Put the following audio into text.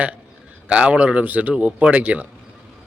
காவலரிடம் சென்று ஒப்படைக்கணும்.